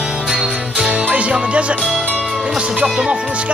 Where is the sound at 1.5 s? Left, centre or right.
Right.